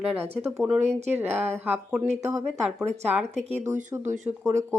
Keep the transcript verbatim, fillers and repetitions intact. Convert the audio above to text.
আছে, তো পনেরো ইঞ্চির হাফ করে নিতে হবে। তারপরে চার থেকে দুই সুত দুই সুত করে।